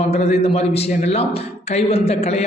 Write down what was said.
வாங்குறது, இந்த மாதிரி விஷயங்கள்லாம் கைவந்த கலையாக.